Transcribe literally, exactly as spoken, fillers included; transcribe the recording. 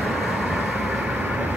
(no speech)